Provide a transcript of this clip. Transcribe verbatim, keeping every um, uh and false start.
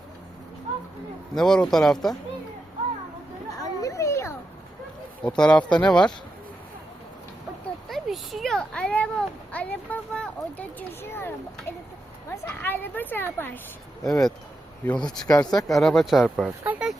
Ne var o tarafta? Anlamıyor. O tarafta ne var? Ortada bir şey yok. Araba, araba var. Orada çocuğun araba. Araba, araba çarpar. Evet. Yola çıkarsak araba çarpar. Ay, ay.